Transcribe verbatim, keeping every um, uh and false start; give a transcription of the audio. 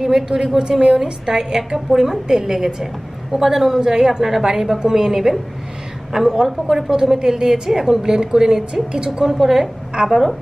ডিমের তৈরি করছি মেয়োনিজ, তাই এক কাপ পরিমাণ তেল লেগেছে। উপাদান অনুযায়ী আপনারা বাড়িয়ে বা কমিয়ে নেবেন। আমি অল্প করে প্রথমে তেল দিয়েছি, এখন ব্লেন্ড করে নিচ্ছি। কিছুক্ষণ পরে আবারও।